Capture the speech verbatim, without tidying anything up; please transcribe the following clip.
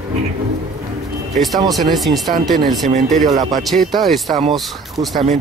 Estamos en este instante en el cementerio La Pacheta, estamos justamente